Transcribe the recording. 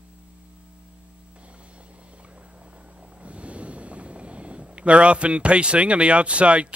They're off and pacing on the outside.